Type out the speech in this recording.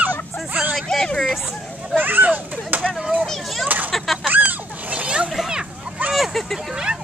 So it's not like diapers. I'm trying to roll you. You, come here. Come here.